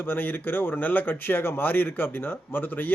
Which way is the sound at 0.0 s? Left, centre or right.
Left.